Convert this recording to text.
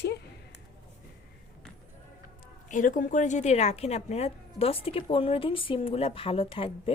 এরকম করে যদি রাখেন আপনারা 10 থেকে 15 দিন সিমগুলো ভালো থাকবে।